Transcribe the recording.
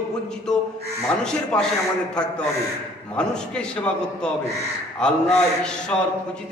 বঞ্চিত মানুষের পাশে আমাদের থাকতে হবে, মানুষকে সেবা করতে হবে। আল্লাহ ঈশ্বর খুঁজিতে।